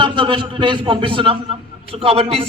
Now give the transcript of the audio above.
Of the best players పంపిస్తున్నాం. So కాబట్టి.